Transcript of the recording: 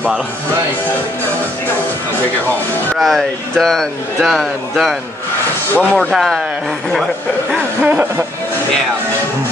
Bottle. Right. I'll take it home. Right, done, done, done. One more time. What? Yeah.